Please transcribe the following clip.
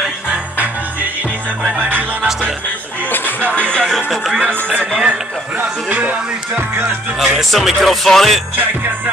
Ale sú mikrofóny.